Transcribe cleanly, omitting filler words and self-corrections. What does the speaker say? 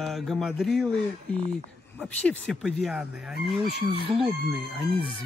Гамадрилы и вообще все павианы, они очень злобные, они